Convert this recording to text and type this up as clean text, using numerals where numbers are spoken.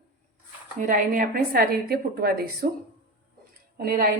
અને રાઈને આપણે સારી રીતે ફૂટવા દઈશું અને રાઈ.